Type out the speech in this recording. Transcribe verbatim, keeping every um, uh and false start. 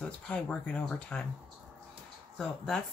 So it's probably working overtime. So that's